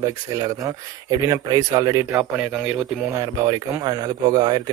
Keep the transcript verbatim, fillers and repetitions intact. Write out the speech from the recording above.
ரூபாய்க்கு சேல் ஆகுதான். எப்படின்னா price already drop பண்ணியிருக்காங்க இருபத்தி மூணாயிரம் ரூபாய் வரைக்கும். அண்ட் அது போக ஆயிரத்தி.